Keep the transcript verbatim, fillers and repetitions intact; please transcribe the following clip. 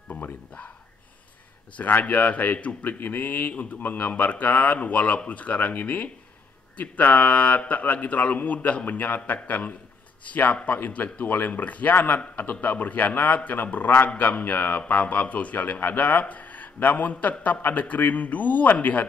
pemerintah. Sengaja saya cuplik ini untuk menggambarkan walaupun sekarang ini kita tak lagi terlalu mudah menyatakan siapa intelektual yang berkhianat atau tak berkhianat karena beragamnya paham-paham sosial yang ada, namun tetap ada kerinduan di hati.